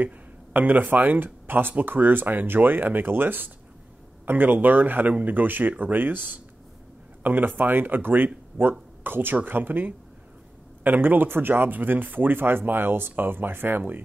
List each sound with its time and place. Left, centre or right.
0.0 s speech: right